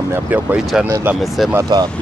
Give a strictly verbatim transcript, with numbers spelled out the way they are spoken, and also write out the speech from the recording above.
Ameappear kwa hii channel, amesema hata.